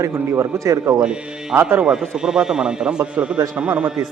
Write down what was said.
హుండీ వరకు చేరుకోవాలి. ఆ తర్వాత సుప్రభాతం అనంతరం భక్తులకు దర్శనం అనుమతిస్తారు.